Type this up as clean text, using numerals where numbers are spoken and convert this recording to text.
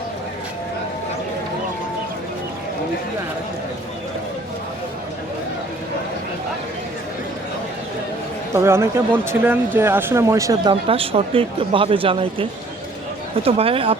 তবে অনেকে বলছিলেন যে আসলে মহিষের দামটা সঠিকভাবে জানাইতে। হয়তো ভাই।